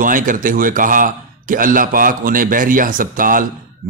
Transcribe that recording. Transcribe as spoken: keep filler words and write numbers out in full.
दुआएं करते हुए कहा कि अल्लाह पाक उन्हें बहरिया हस्पताल।